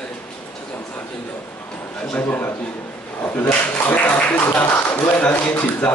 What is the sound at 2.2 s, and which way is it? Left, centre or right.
Speech, left.